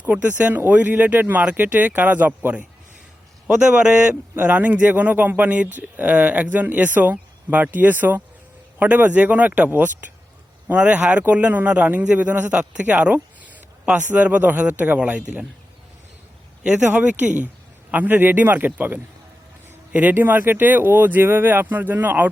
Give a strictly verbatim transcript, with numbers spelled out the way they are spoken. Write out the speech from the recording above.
করতেছেন ওই রিলেটেড মার্কেটে কারা জব করে। হতে পারে রানিং যে কোনো কোম্পানির একজন এসও বা টিএসও, হোয়াটএভার যে কোনো একটা পোস্ট, ওনারে হায়ার করলেন, ওনার রানিং যে বেতন আছে তার থেকে আরও পাঁচ হাজার বা দশ হাজার টাকা বাড়াই দিলেন। এতে হবে কি, আপনি রেডি মার্কেট পাবেন। এই রেডি মার্কেটে ও যেভাবে আপনার জন্য আউট।